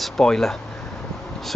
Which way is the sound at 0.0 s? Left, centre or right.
Centre.